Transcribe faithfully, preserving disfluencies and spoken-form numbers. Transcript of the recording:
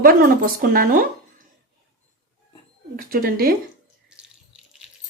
కొబ్బరి నూనె పోసుకున్నాను. చూడండి.